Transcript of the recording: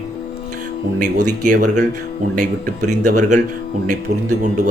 உன்னை ஒதுக்கியவர்கள், உன்னை விட்டு பிரிந்தவர்கள், உன்னை புரிந்து கொண்டு